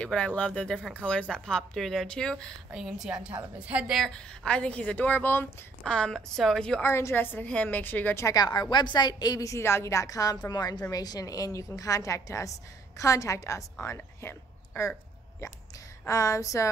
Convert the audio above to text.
But I love the different colors that pop through there too. You can see on top of his head there. I think he's adorable. So if you are interested in him, make sure you go check out our website, abcdoggie.com, for more information, and you can contact us on him. Or, yeah. So